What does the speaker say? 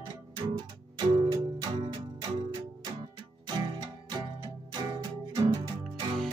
(no speech)